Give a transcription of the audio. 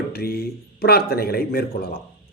பற்றி பிரார்த்தனைகளை மேற்கொள்ளலாம்.